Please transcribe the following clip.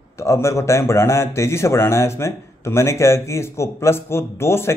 तो अब मेरे को टाइम बढ़ाना है, तेज़ी से बढ़ाना है इसमें, तो मैंने क्या है कि इसको प्लस को 2 सेकंड।